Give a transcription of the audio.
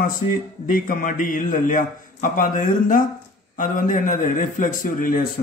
C D comma D இல்லை இல்லையா? அப்போ அது இருந்தால் அது வந்து என்னது? Reflexive relation.